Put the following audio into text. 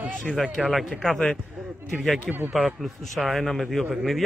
Σίδα αλλά και κάθε Κυριακή που παρακολουθούσα ένα με δύο παιχνίδια.